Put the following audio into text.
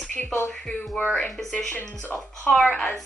People who were in positions of power as